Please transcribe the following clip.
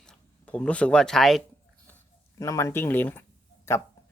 ผมรู้สึกว่าใช้ น้ำมันจิ้งเหลน กับ